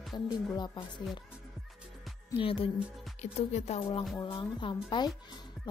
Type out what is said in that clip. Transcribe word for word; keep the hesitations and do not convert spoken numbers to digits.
Di gula pasir. Nah, itu, itu kita ulang-ulang sampai.